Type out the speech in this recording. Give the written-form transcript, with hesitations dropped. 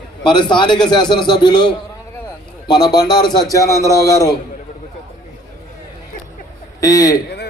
మరి స్థానిక శాసనసభ్యులు మన బండారు సత్యానందరావు గారు ఈ